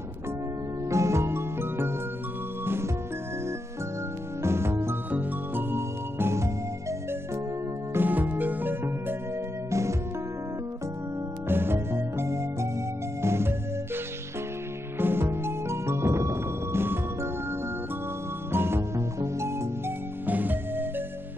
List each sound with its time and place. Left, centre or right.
0.8 s music: right
4.4 s music: right
7.9 s music: right
9.7 s music: right
11.4 s music: right
15.0 s music: right
20.2 s music: right